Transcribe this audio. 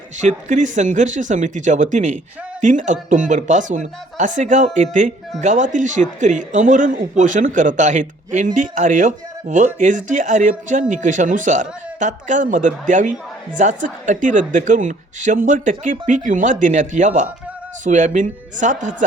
शेतकरी संघर्ष समितीच्या वतीने 3 ऑक्टोबरपासून आसेगाव येथे गावातील शेतकरी अमरण उपोषण करत आहेत. NDRF व SDRFच्या निकषानुसार तात्काळ मदत द्यावी, जाचक अटी रद्द करून 100% पीक विमा देण्यात यावा. सोयाबीन 7,000.